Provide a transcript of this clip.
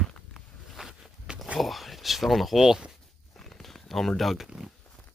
Oh, I just fell in the hole. Elmer dug.